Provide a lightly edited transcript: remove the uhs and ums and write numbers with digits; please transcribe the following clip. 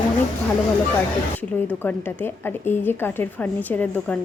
অনেক ভালো ভালো কার্পেট ছিল এই দোকানটাতে। আর এই যে কাঠের ফার্নিচারের দোকান।